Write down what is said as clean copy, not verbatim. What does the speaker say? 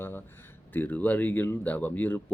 திருவருகில் தவம் இருப்போம்.